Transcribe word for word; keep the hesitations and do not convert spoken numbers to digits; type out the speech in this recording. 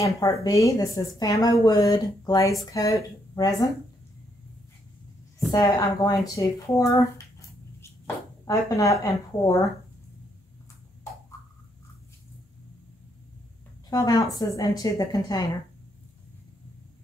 And part B, this is Famowood Glaze Coat Resin. So I'm going to pour, open up and pour twelve ounces into the container.